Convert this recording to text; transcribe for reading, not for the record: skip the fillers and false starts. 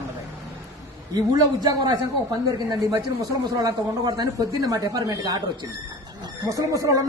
ఈ ఊళ్ళో ఉద్యోగం రాసాక ఒక పని దొరికిందండి. ఈ మధ్యన ముసలి ముసలి వాళ్ళంతా ఉండకూడదని పొద్దున్న మా డిపార్ట్మెంట్కి ఆర్డర్ వచ్చింది. ముసలి ముసలి వాళ్ళు.